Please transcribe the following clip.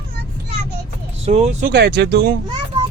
શું શું ખાય છે તું?